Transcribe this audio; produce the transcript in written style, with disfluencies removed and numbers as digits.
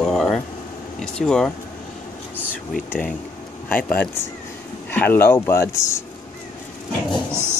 Are. Yes, you are. Sweet thing. Hi, buds. Hello, buds.